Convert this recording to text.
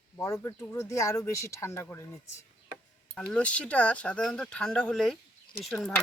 বরফের টুকরো দিয়ে আরও বেশি ঠান্ডা করে নিচ্ছি। আর লস্যিটা সাধারণত ঠান্ডা হলেই ভীষণ ভালো।